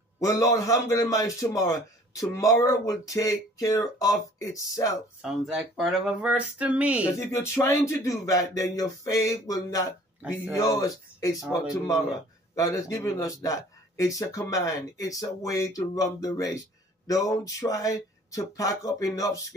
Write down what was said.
Well, Lord, how am I going to manage tomorrow? Tomorrow will take care of itself. Sounds like part of a verse to me. Because if you're trying to do that, then your faith will not be yours. It's for tomorrow. God has given us that. It's a command. It's a way to run the race. Don't try to pack up enough.